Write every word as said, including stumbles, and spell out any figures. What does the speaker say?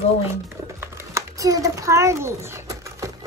Going? To the party.